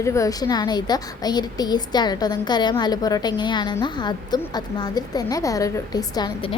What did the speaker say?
ഒരു വേർഷനാണ് ഇത്. ഭയങ്കര ടേസ്റ്റാണ് കേട്ടോ. നിങ്ങൾക്കറിയാം ആലു പൊറോട്ട എങ്ങനെയാണെന്ന്. അതും അതുമാതിരി തന്നെ വേറൊരു ടേസ്റ്റാണ് ഇതിന്.